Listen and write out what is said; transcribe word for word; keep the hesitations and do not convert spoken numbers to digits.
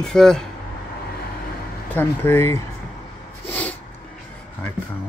For ten p, five pounds.